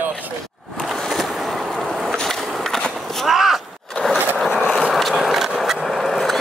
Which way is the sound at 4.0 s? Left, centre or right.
Left.